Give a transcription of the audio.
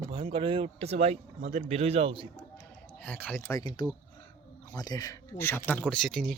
ভয়ঙ্কর হয়ে উঠতেছে ভাই, আমাদের বেরোয় যাওয়া উচিত। হ্যাঁ, খালিদ ভাই কিন্তু আমাদের সাবধান করেছে, তিনি।